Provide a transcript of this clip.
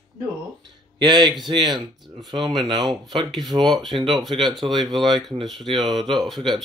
No. Yeah, you can see it, I'm filming now. Thank you for watching. Don't forget to leave a like on this video. Don't forget